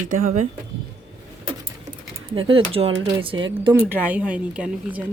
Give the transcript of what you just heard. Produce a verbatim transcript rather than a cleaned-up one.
দিতে হবে। দেখো তো জল রয়েছে, একদম ড্রাই হয়নি, কেন কি জানি।